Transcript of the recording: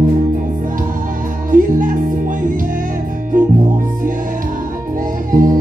Qui laisse moyen pour mon Dieu.